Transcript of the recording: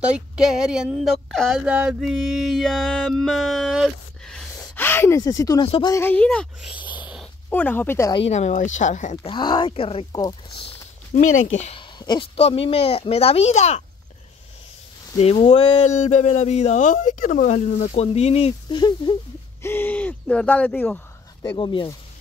Estoy queriendo cada día más. Ay, necesito una sopa de gallina. Una sopita de gallina me voy a echar, gente. Ay, qué rico. Miren que esto a mí me da vida. Devuélveme la vida. Ay, que no me va a salir una condini. De verdad les digo, tengo miedo.